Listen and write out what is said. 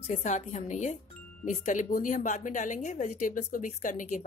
उसके साथ ही हमने ये मिक्स कर ली। बूंदी हम बाद में डालेंगे वेजिटेबल्स को मिक्स करने के बाद।